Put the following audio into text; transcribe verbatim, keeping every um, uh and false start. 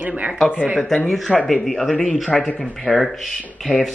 In America. Okay, so. But then you tried, babe, the other day you tried to compare K F C.